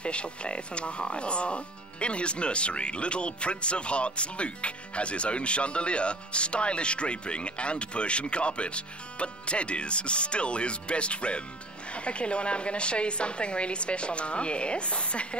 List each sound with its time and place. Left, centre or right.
0.0 s speech: left